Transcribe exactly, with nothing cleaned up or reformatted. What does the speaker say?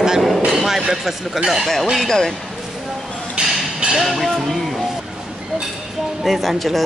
And my breakfast look a lot better. Where are you going? There's Angela.